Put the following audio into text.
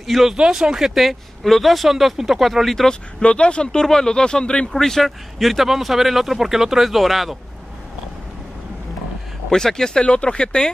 Y los dos son GT, los dos son 2.4 litros, los dos son turbo, los dos son Dream Cruiser. Y ahorita vamos a ver el otro porque el otro es dorado. Pues aquí está el otro GT.